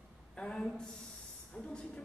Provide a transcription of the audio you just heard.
And I don't think